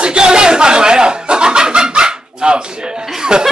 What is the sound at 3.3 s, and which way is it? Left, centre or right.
Speech, right.